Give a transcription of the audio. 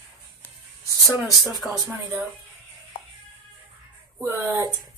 Some of the stuff costs money though. What?